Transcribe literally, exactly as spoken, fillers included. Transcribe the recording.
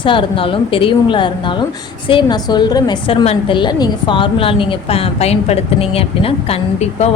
இருந்தாலும் பெரியவங்களாக இருந்தாலும் சேம் நான் சொல்கிற மெஷர்மெண்ட்டில் நீங்கள் ஃபார்முலா நீங்கள் ப பயன்படுத்துனீங்க அப்படின்னா கண்டிப்பாக.